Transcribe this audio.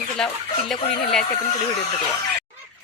चला, पिल्लं कुणी नेले आहेत ते पण पुढे व्हिडिओ बघूया.